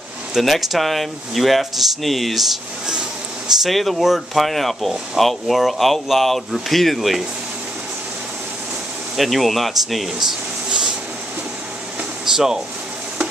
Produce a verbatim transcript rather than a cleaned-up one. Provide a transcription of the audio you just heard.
The next time you have to sneeze, say the word pineapple out, out loud repeatedly, and you will not sneeze. So,